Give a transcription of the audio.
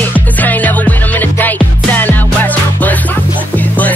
Cause I ain't never with him in a day. Sign out, watch, bust it, bust.